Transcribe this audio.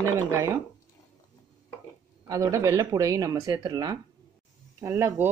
சின்ன வெங்காயம் அதோட வெள்ளைப்பூடையும் நம்ம சேர்த்துடலாம். நல்லா.